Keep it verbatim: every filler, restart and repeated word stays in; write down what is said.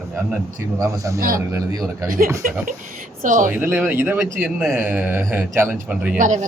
அண்ணன் சீனு ராமசாமி அவர்கள் எழுதிய ஒரு கவிதை புத்தகம். ஸோ ஸோ இதுல இதை வச்சு என்ன சேலஞ்ச் பண்றீங்க? Whatever.